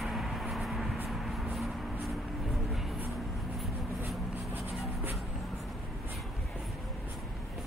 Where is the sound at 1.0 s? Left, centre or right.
Centre.